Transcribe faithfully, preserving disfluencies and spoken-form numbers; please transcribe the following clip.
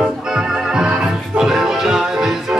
A little jive is.